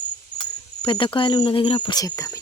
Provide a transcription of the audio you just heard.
పెద్ద కాయలు ఉన్న దగ్గర అప్పుడు చేద్దాం.